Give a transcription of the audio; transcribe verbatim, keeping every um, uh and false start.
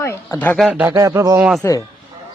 আর ঢাকা ঢাকায় আপনার বাবা মা আছে?